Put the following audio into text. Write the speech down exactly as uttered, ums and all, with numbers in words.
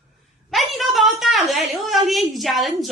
万你老把我打来了，我要练瑜伽了，你。